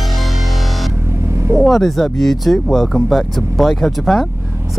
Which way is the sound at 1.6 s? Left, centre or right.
Centre.